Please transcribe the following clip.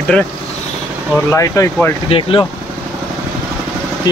और लाइटों की क्वालिटी देख लो।